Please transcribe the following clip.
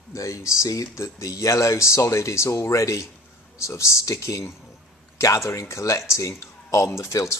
There you see that the yellow solid is already sort of sticking, gathering, collecting on the filter.